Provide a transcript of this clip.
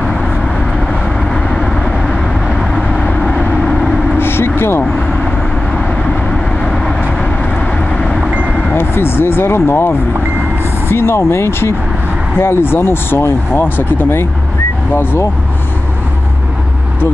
Chique, não? FZ09. Finalmente realizando um sonho. Ó, isso aqui também vazou.